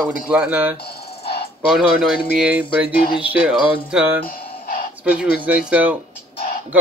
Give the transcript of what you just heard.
With the Glock 9. Bone hard no enemy, but I do this shit all the time. Especially when it's nice out.